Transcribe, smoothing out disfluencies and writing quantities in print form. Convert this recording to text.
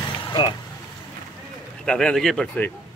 Ó. Tá vendo aqui, prefeito?